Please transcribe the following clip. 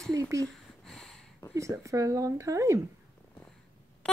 Sleepy. You slept for a long time.